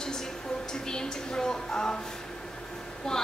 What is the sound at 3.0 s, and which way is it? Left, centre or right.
Speech, centre.